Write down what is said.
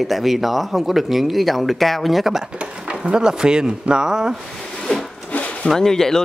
Tại vì nó không có được những cái dòng được cao nhé các bạn. Nó rất là phiền, nó như vậy luôn.